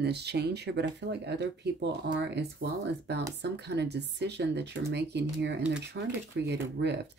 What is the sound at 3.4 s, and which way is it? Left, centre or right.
Speech, right.